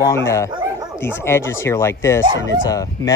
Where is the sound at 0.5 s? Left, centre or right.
Centre.